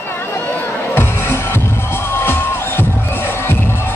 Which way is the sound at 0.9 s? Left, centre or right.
Left.